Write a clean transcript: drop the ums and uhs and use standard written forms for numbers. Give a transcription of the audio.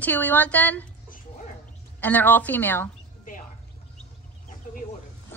Two we want then? Sure. And they're all female. They are. That's what we ordered.